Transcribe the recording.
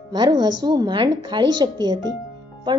મારું હસવું માંડ ખાળી શકતી હતી, પણ.